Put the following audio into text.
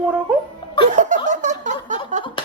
뭐라고?